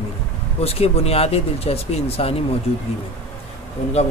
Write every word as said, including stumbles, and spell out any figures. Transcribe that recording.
मिली। उसकी बुनियादी दिलचस्पी इंसानी मौजूदगी में, तो उनका।